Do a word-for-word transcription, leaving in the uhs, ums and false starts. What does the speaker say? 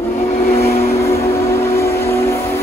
(no speech)